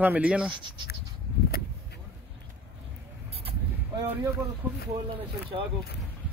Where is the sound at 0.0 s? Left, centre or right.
Centre.